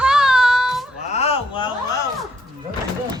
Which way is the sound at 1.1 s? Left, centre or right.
Centre.